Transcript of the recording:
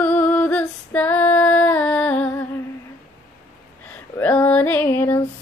The star, running on.